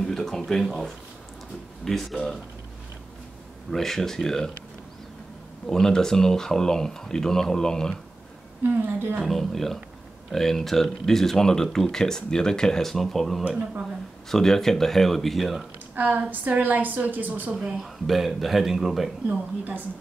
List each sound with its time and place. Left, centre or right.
0.0 s speech: centre
3.7 s speech: centre
5.7 s speech: centre
8.6 s a woman's voice: right
9.2 s speech: centre
16.0 s a woman's voice: right
17.7 s speech: centre